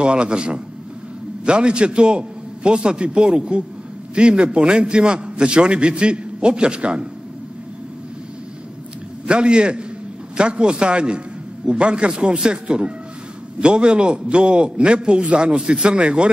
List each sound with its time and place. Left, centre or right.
0.0 s a man's voice: right
9.3 s a man's voice: right